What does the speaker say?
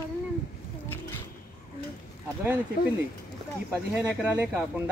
అర్థమైంది చెప్పింది. ఈ 15 ఎకరాలే కాకుండా.